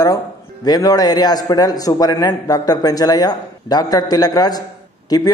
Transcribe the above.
Vemulawada area hospital superintendent doctor Penchalaiah, doctor Tilak Raj, TPU.